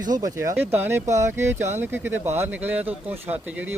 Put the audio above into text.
بچیا۔ ایہہ دانے پا کے اچانک کتے باہر نکلیا تے اتوں چھت جیہڑی۔